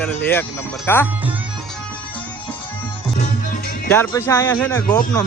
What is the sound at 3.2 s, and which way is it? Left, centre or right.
Music, left.